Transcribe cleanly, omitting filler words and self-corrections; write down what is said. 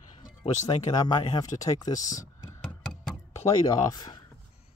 Was thinking I might have to take this plate off.